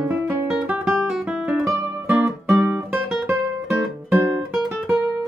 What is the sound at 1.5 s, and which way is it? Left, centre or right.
Music, centre.